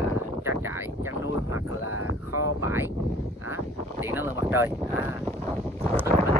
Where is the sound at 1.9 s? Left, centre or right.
Left.